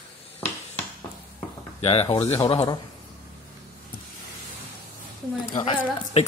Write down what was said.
ꯌꯥꯔꯦ, ꯍꯧꯔꯁꯤ, ꯍꯧꯔꯣ, ꯍꯧꯔꯣ꯫ ꯊꯨꯅ ꯊꯥꯗꯔꯔꯣ꯫ ꯑꯩ।